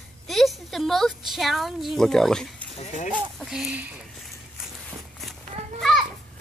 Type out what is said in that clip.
This is the most challenging one. Look, Ellie. Okay. Okay.